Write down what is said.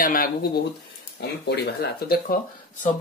ଆମେ ଆଗକୁ ବହୁତ ଆମେ ପଢିବା, ହେଲା। ତ ଦେଖ, ସବୁ।